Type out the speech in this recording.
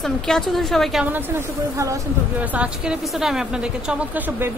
কি আছো সবাই, কেমন আছেন? আশা করি ভালো আছেন। তো ভিউয়ার্স, আজকের এপিসোডে আমি আপনাদেরকে চমৎকার সব বেবি